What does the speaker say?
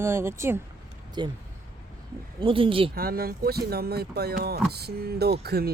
이거 찜. 찜. 뭐든지. 다음은 꽃이 너무 이뻐요. 신도금이.